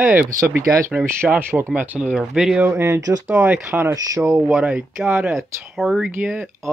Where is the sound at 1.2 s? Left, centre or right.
Right.